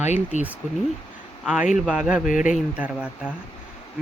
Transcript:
Oil తీసుకుని oil బాగా వేడైన తర్వాత.